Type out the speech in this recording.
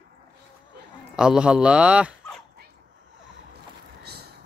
Allah Allah.